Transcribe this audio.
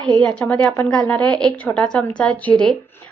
याच्यामध्ये आपण घालणार आहे एक छोटा चमचा जिरे.